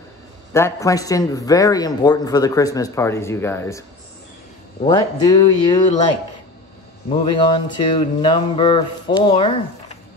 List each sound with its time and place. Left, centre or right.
0.5 s speech: centre
4.8 s speech: centre
7.1 s speech: centre